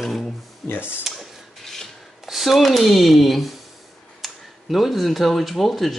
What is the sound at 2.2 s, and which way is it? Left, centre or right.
Speech, centre.